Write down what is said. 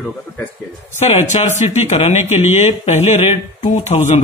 होगा तो टेस्ट किया जाएगा। सर, HRCT कराने के लिए पहले रेट 2000।